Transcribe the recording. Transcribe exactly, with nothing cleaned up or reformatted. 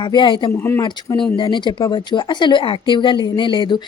కావ్య అయితే మొహం మార్చుకుని ఉందని చెప్పవచ్చు. అసలు యాక్టివ్గా లేనే లేదు.